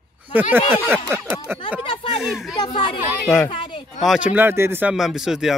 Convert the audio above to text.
Mən bir də Farid, bir də Farid. Bəli. Hakimlər dedisən mən bir söz deyəm.